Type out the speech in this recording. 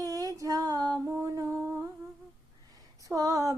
Jamun. Swamy.